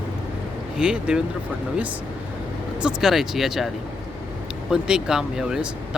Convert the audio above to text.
हे देवेंद्र फडणवीसच करायचे याच्या आधी, पण ते काम यावेळेस.